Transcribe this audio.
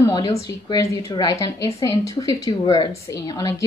Modules requires you to write an essay in 250 words on a